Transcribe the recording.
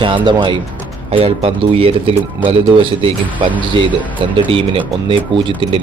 ശാന്തമായും അയാൾ പന്ത് ഉയരത്തിലും വലതുവശത്തേക്കും പഞ്ച് ചെയ്ത് തന്റെ ടീമിന് 1-0